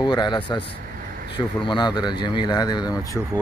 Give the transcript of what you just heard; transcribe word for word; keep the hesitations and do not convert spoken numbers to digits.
على أساس تشوفوا المناظر الجميلة هذه، وزي ما تشوفوا.